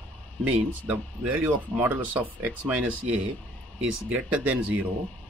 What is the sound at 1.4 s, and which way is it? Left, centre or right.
Speech, right.